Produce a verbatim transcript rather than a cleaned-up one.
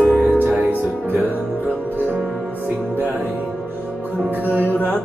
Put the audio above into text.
สียใจสุดเกินรำพึงสิ่งใด คนเคยรัก